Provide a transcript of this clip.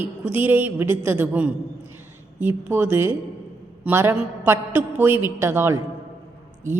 குதிரை விடுத்ததுவும் இப்போது மரம் பட்டுப் போய் விட்டதால்.